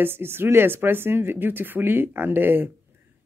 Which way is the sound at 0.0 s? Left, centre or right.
Right.